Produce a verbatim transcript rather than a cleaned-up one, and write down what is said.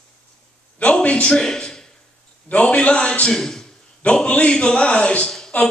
Don't be tricked. Don't be lied to. Don't believe the lies of